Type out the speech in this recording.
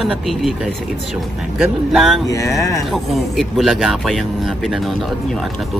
Manatili kayo sa It's Showtime. Ganun lang. Yeah. O kung Eat Bulaga pa yung pinanonood nyo at natutuwa.